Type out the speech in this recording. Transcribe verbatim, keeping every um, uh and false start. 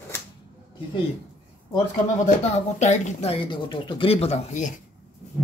ठीक है ये। और इसका मैं बताता हूँ आपको टाइट कितना है। ये देखो दोस्तों ग्रिप बताऊँ, ये।